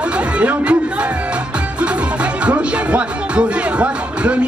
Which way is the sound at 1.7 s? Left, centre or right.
Right.